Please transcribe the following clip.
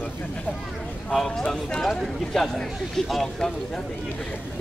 А Оксану взяти, дівчата, а Оксану взяти Ігоря.